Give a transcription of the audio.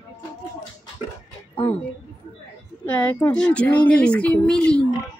Ah. Come si chiama? Devi scrivere Milinko.